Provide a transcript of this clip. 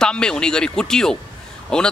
ताम्बे हुने गरी कुटियो। हुन।